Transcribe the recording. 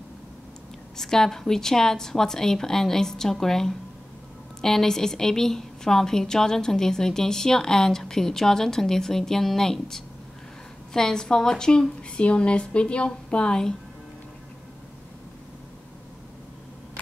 Skype, WeChat, WhatsApp, and Instagram. And this is Abby from PickJordan23.cn and PickJordan23.net. Thanks for watching. See you next video. Bye.